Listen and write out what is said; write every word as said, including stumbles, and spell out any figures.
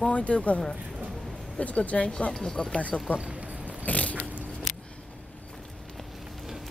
コン置いてるからほら。藤子ちゃん行こう。向こうパソコン。